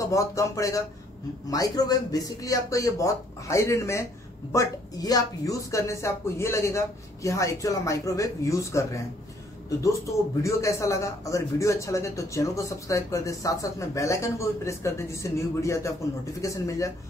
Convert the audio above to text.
बहुत कम पड़ेगा। Microwave basically आपका ये बहुत हाई रेंज में है, बट ये आप यूज करने से आपको ये लगेगा कि हाँ एक्चुअल हम माइक्रोवेव यूज कर रहे हैं। तो दोस्तों वीडियो कैसा लगा? अगर वीडियो अच्छा लगे तो चैनल को सब्सक्राइब कर दे, साथ साथ में बेल आइकन को भी प्रेस कर दे, जिससे न्यू वीडियो आते आपको नोटिफिकेशन मिल जाए।